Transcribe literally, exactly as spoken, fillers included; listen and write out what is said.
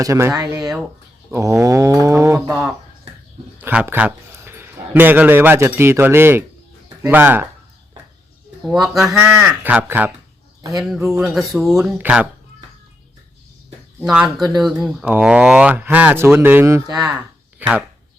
ใช่ไหม ใช่แล้ว โอ้ เขามาบอก ครับครับ แม่ก็เลยว่าจะตีตัวเลขว่า หัวก็ห้า ครับครับ เห็นรูนั่นก็ศูนย์ ครับ นอนก็หนึ่ง อ๋อห้าศูนย์หนึ่ง จ้า ครับ